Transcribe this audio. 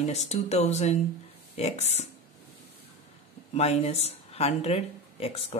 Minus 2000x minus 100x square.